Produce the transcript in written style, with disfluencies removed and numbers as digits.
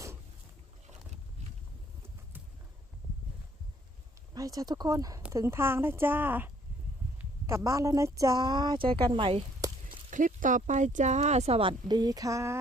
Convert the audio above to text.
ไปจ้าทุกคนถึงทางแล้วจ้า กลับบ้านแล้วนะจ้า เจอกันใหม่ คลิปต่อไปจ้า สวัสดีค่ะ